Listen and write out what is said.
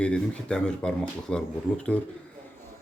Qeyd edim ki, dəmir barmaqlıqlar vurulubdur.